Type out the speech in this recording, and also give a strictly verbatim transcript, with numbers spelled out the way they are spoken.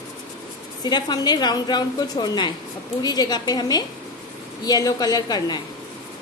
सिर्फ हमने round round को छोड़ना है और पूरी जगह पे हमें येलो कलर करना है।